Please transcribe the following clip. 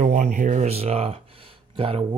One here is got a